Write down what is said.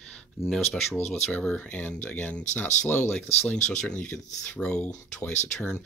No special rules whatsoever, and again, it's not slow like the sling, so certainly you could throw twice a turn.